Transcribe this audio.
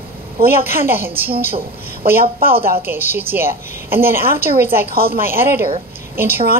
我要看得很清楚，我要报道给世界。And then afterwards, I called my editor in Toronto.